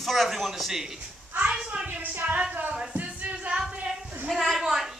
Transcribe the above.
For everyone to see. I just want to give a shout out to all my sisters out there, and I want